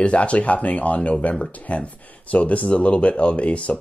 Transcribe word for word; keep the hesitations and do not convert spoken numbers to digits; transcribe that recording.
It is actually happening on November tenth. So this is a little bit of a